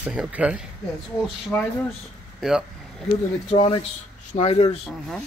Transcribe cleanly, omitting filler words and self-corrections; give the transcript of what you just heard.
Okay. Yeah, it's all Schneider's. Yeah. Good electronics, Schneider's.